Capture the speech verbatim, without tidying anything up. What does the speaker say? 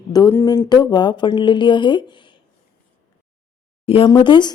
दोन मिनटं वाफ आणलेली आहे. यामध्येच.